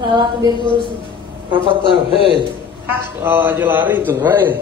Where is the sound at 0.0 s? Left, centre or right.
Centre.